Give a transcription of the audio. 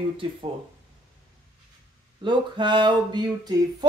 Beautiful. Look how beautiful.